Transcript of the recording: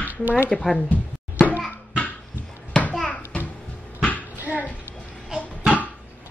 Máy chụp hình.